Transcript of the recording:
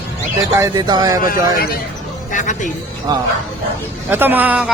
Update tayo dito kay Boss Joel. Kakatil. Ah. Ito mga.